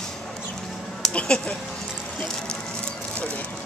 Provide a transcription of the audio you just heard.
Okay.